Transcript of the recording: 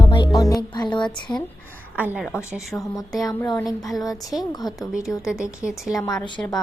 সবাই অনেক ভালো আছেন। আল্লাহর অশেষ রহমতে আমরা অনেক ভালো আছি। গত ভিডিওতে দেখিয়েছিলাম আরশের।